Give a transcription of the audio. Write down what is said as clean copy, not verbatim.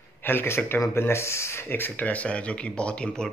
Health के sector में wellness एक सेक्टर ऐसा है जो कि बहुत ही इम्पोर्टेंट।